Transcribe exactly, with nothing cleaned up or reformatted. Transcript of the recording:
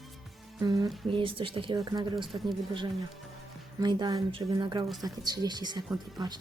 Mm, I jest coś takiego jak nagraj ostatnie wydarzenia. No i dałem, żeby nagrał ostatnie trzydzieści sekund i patrzcie.